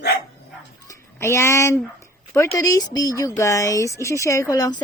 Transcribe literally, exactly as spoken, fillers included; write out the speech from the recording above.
Ayan, for today's video guys, isi-share ko lang sa